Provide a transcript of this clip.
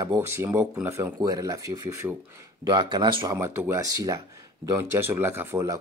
Bɔ sen bɔ kunnafɛn ko yɛrɛ la fiyewu fiyewu fiyewu. Donc a kana sɔn a ma togoya si la. Donc cɛ sɔrɔla k'a fɔ o la.